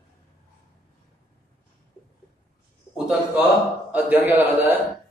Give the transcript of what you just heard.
ऊतक का अध्ययन क्या कहलाता है?